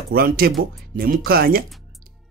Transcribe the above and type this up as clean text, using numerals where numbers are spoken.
Ku round table ne mukaanya.